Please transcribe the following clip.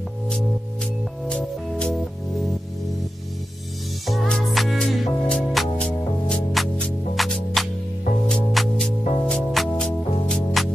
(no speech)